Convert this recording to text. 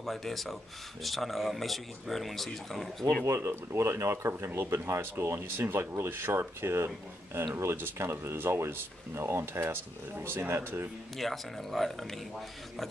Like that. So just trying to make sure he's ready when the season comes. What you know, I've covered him a little bit in high school, and he seems like a really sharp kid, and really just kind of is always on task. Have you seen that too? Yeah, I've seen that a lot. I mean, like.